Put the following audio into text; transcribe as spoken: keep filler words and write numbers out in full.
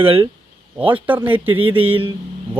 Alternate രീതിയിൽ.